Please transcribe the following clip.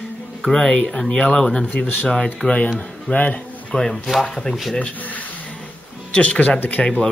Grey and yellow, and then the other side grey and red, grey and black I think it is. Just because I had the cable.